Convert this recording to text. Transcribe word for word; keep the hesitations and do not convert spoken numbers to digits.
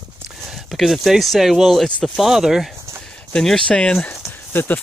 Because if they say, well, it's the Father, then you're saying that the